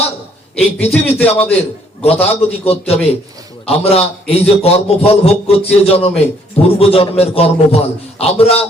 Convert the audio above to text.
এই পৃথিবীতে আমাদের গতাগতি করতে হবে। আমরা এই যে কর্মফল ভোগ করছি এ জন্মে, পূর্ব জন্মের কর্মফল আমরা।